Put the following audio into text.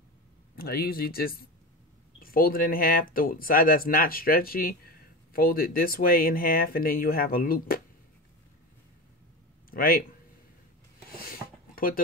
I usually just fold it in half. The side that's not stretchy, fold it this way in half, and then you have a loop, right? Put the